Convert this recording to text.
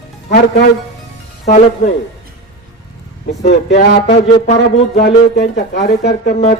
फार काळ चालत नाही. ते आता जे पराभूत झाले त्यांच्या कार्यकर्त्यांना.